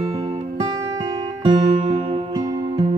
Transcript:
(no speech)